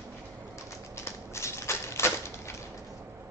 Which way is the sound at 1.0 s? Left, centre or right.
Left.